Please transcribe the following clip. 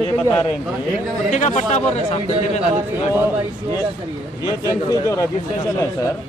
ये बता रहे हैं कि पट्टे का पट्टा बोल रहे हैं साहब, गले में डाले। GHMC जो रजिस्ट्रेशन है सर।